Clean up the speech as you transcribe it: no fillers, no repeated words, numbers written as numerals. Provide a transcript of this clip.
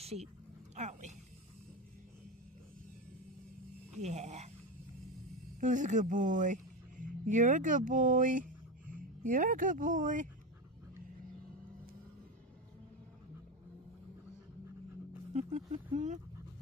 Sheep, aren't we? Yeah. Who's a good boy? You're a good boy. You're a good boy.